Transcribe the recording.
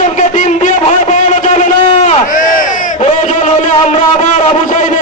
ডিম দিয়ে ভয় পাওয়ানো যাবে না। প্রয়োজন হলে আমরা আবার আবু সাইদের।